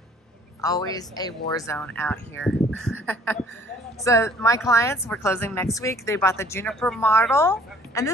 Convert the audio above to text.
Always a war zone out here. So my clients were closing next week. They bought the Juniper model, and this